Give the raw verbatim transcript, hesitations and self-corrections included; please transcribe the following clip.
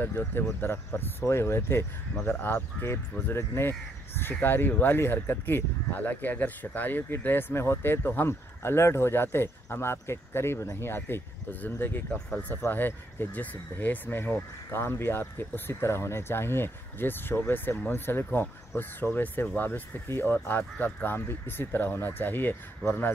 जो थे वो दरख्त पर सोए हुए थे, मगर आपके बुज़ुर्ग ने शिकारी वाली हरकत की। हालांकि अगर शिकारियों की ड्रेस में होते तो हम अलर्ट हो जाते, हम आपके करीब नहीं आते। तो ज़िंदगी का फ़लसफ़ा है कि जिस भेस में हो काम भी आपके उसी तरह होने चाहिए, जिस शोबे से मुंसलिक हों उस शोबे से वाबस्तगी और आपका काम भी इसी तरह होना चाहिए, वरना।